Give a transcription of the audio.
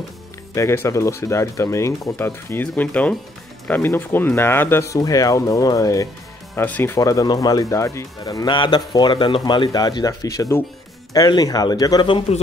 Pega essa velocidade também, contato físico. Então, pra mim não ficou nada surreal não, é assim fora da normalidade. Era nada fora da normalidade na ficha do Erling Haaland. Agora vamos para os